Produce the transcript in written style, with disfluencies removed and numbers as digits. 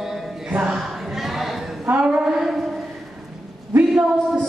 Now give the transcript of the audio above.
God. All right? We know the